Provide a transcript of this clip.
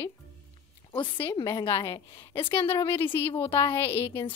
उससे महंगा है। इसके अंदर हमें रिसीव होता है एक।